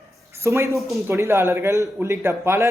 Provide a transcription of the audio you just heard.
சுமை தூக்கும் தொழிலாளர்கள் உள்ளிட்ட பலர்.